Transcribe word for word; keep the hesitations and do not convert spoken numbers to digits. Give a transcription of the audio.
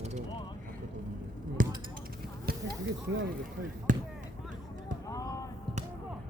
어려워. 앞에 도는 게. 응. 그게 중앙이죠, 팔지.